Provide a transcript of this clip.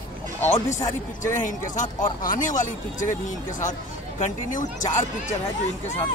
और भी सारी पिक्चरें हैं इनके साथ और आने वाली पिक्चरें भी इनके साथ कंटिन्यू 4 पिक्चर है जो इनके साथ।